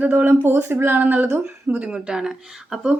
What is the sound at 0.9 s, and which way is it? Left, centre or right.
Speech, right.